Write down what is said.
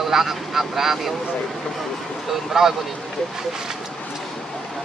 ឡានអត្រាទៀតឃើញប្រយពួកនេះ។